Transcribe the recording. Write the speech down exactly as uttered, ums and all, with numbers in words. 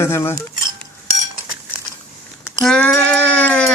เทเลย เฮ้